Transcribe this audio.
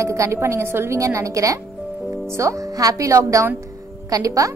எனக்கு கண்டிப்பாக நீங்கள் சொல்வீங்கன்னு நினைக்கிறேன். So happy lockdown. கண்டிப்பாக.